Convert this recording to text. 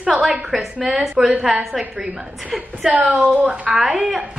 Felt like Christmas for the past like 3 months. So I